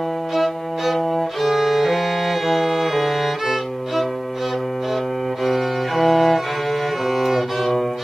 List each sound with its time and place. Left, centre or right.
1.4 s music: centre
5.4 s music: centre